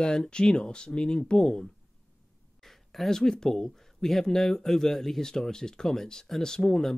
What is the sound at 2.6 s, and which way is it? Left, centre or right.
Speech, centre.